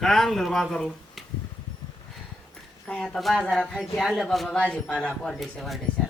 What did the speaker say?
काय आणलं रे बाजारला? काय आता बाजारात हाय की आणलं बाबा भाजीपाला परदेशा वरदेशाला.